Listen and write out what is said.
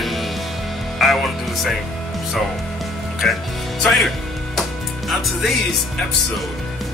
I want to do the same. So, okay. So anyway, on today's episode,